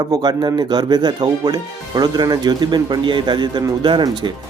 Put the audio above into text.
કાઢનારને ઘર ભેગા થવું પડે. વડોદરાના જ્યોતિબેન પંડ્યા એ તાજેતરનું ઉદાહરણ છે.